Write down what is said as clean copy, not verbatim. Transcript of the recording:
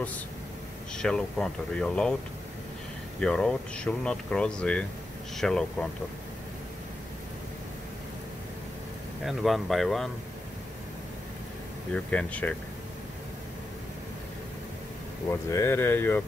Shallow contour. Your road should not cross the shallow contour. And one by one you can check what the area you are.